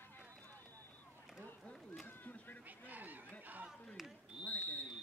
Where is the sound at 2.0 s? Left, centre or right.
Left.